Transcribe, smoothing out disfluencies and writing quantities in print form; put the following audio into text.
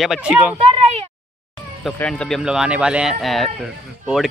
ये बच्ची को। तो फ्रेंड्स अभी हम लोग आने वाले हैं रोड।